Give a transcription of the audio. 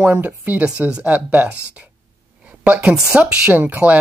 Fetuses at best. But conception